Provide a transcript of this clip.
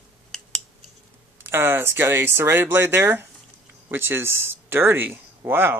It's got a serrated blade there, which is dirty. Wow.